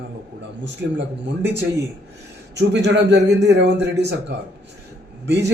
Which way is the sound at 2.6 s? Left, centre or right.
Right.